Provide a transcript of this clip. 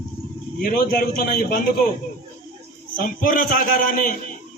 ఈరోజు జరుగుతున్న ఈ బంద్కు సంపూర్ణ సహకారాన్ని.